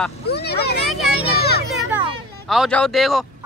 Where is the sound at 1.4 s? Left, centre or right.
Left.